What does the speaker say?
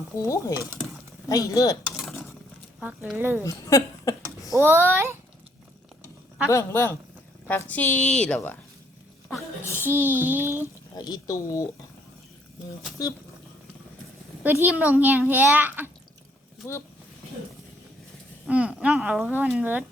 ผู้เฮ้ย ผักอีเลิศ ผักเลิศ โอ้ย เบิ่ง เบิ่ง ผักชีแล้ววะ ผักชี ผักอีตู่ ซึบ คือทิ่มลงแฮงแท้ วึบ ต้องเอาให้มันเบิด